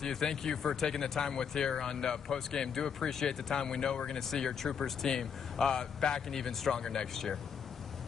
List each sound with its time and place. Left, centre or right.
0.0 s speech: centre